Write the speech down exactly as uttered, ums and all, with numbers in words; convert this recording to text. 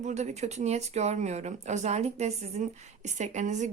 Burada bir kötü niyet görmüyorum. Özellikle sizin isteklerinizi